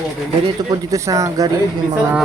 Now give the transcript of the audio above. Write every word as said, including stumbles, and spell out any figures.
Ganito po dito sa Hungary yung mga